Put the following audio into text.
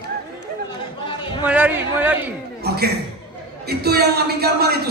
Mulai lari, mulai lari. Okey. Itu yang ambil gambar itu.